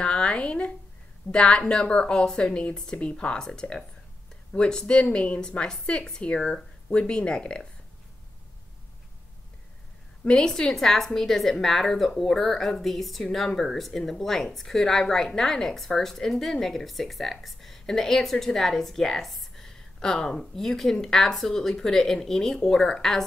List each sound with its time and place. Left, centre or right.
0.0 s a sound: centre
1.3 s a woman's voice: centre
5.4 s a woman's voice: centre
10.2 s a woman's voice: centre